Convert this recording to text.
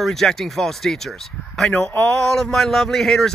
Rejecting false teachers. I know all of my lovely haters.